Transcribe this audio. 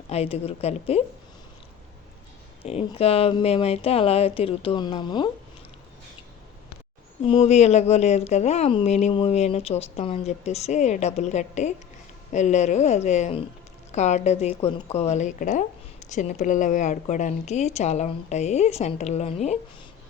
ఐదుగురు కలిపి. ఇంకా మేమైతే అలా తిరుగుతూ ఉన్నాము. మూవీ ఎలాగో లేదు కదా, మినీ మూవీ అయినా చూస్తామని చెప్పేసి డబ్బులు కట్టి వెళ్ళారు. అదే కార్డు అది కొనుక్కోవాలి. ఇక్కడ చిన్నపిల్లలు అవి ఆడుకోవడానికి చాలా ఉంటాయి సెంటర్లోని.